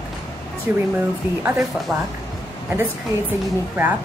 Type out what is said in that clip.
To remove the other footlock, and this creates a unique wrap.